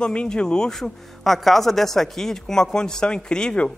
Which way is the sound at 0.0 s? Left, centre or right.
Left.